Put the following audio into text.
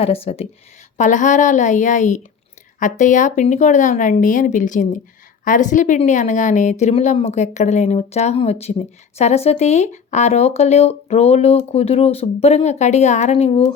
సరస్వతి. పలహారాలు అయ్యాయి అత్తయ్య, పిండి కొడదాం రండి అని పిలిచింది. అరిసెల పిండి అనగానే తిరుమలమ్మకు ఎక్కడలేని ఉత్సాహం వచ్చింది. సరస్వతి, ఆ రోకలు, రోలు, కుదురు శుభ్రంగా కడిగి ఆరనివ్వు.